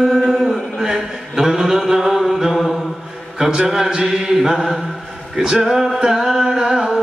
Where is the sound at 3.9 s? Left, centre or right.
Centre.